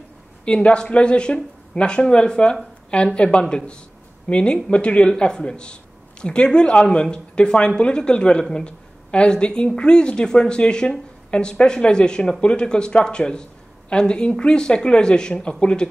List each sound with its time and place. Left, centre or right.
0.5 s a woman's voice: left